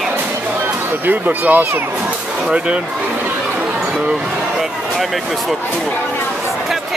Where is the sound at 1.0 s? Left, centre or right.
Right.